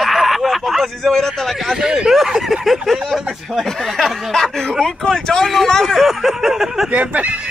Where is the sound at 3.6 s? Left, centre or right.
Centre.